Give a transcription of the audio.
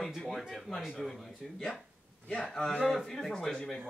You make money doing YouTube. Yeah. Yeah. You have a few different ways you make money.